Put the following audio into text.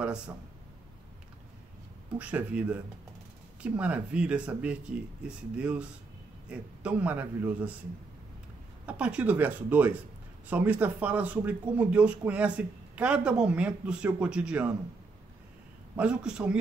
Coração. Puxa vida, que maravilha saber que esse Deus é tão maravilhoso assim. A partir do verso 2, o salmista fala sobre como Deus conhece cada momento do seu cotidiano. Mas o que o salmista